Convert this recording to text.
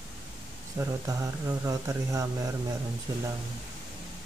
Sa rotary hammer, meron silang